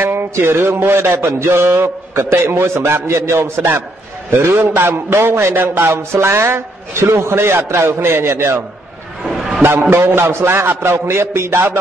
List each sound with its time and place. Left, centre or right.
0.0 s a man's voice: right
9.2 s a sound: centre
9.6 s a man's voice: right